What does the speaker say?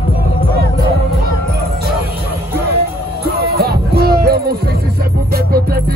Eu não sei se isso é boom bap ou trap.